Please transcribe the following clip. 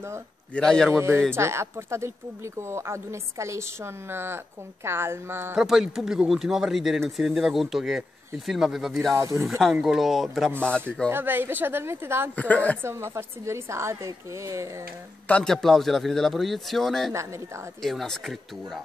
Di Raiar Web Radio. Cioè, ha portato il pubblico ad un'escalation con calma. Però poi il pubblico continuava a ridere e non si rendeva conto che il film aveva virato in un angolo drammatico. Vabbè, gli piaceva talmente tanto, insomma, farsi due risate che... Tanti applausi alla fine della proiezione. Beh, meritati. E una scrittura.